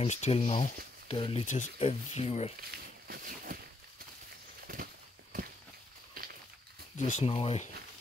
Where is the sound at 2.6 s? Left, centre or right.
Right.